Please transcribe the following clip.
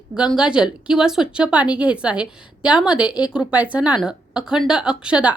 गंगाजल किंवा स्वच्छ पाणी घ्यायचं आहे. त्यामध्ये 1 रुपयाचं नाणं, अखंड अक्षदा.